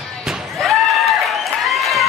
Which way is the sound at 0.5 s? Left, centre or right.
Centre.